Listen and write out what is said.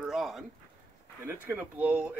On, and it's going to blow